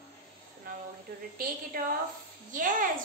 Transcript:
So now I'm going to take it off. Yes,